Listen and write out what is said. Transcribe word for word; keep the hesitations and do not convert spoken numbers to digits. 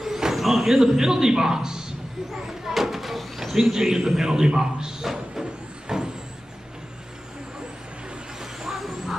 Oh, in the penalty box. C J in the penalty box.